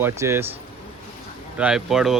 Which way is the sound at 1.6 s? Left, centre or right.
Centre.